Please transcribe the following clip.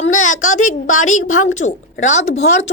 একাধিক বাড়ি ভাঙচুর, রাতভর।